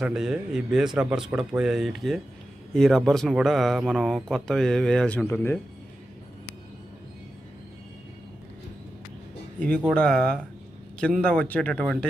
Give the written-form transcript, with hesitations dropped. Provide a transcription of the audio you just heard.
అండి. ఈ base rubbers కూడా పోయాయి వీటికి. ఈ రబ్బర్స్ను కూడా మనం కొత్తవి వేయాల్సి ఉంటుంది. ఇవి కూడా కింద వచ్చేటటువంటి.